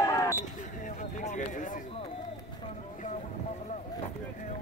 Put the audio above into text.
How'd you guys do this season?